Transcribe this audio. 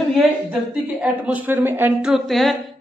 जब ये धरती के एटमॉस्फेयर में एंटर होते हैं।